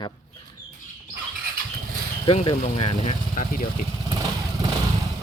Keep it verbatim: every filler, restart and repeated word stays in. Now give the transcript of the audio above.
ครับ เครื่องเดิมโรงงานนะฮะสตาร์ทที่เดียวติด